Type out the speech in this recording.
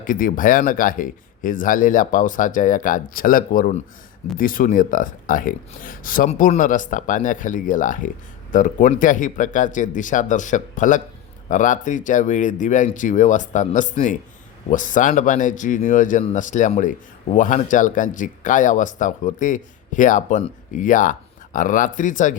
किती भयानक आहे हे झालेल्या पावसाच्या एका झलकवरून दिसून येत आहे. संपूर्ण रस्ता पाण्याखाली गेला आहे. तर कोणत्याही प्रकारचे दिशादर्शक फलक, रात्रीच्या वेळी दिव्यांची व्यवस्था नसणे व सांडपाण्याची नियोजन नसल्यामुळे वाहन चालकांची काय अवस्था होते हे आपण या रात्रीचा.